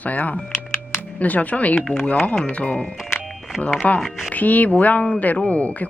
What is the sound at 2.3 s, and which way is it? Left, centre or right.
Speech, left.